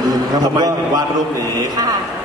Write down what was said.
ทำไมถึงวาดรูปนี้ ค่ะ